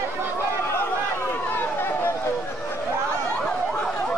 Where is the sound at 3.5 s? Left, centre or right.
Centre.